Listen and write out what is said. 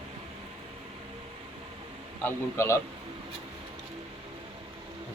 আঙ্গুর কালার।